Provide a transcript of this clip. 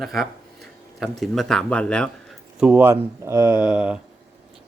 นะครับ จำศีลมา3 วันแล้ว ส่วน